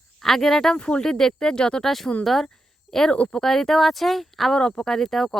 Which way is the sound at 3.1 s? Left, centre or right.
Left.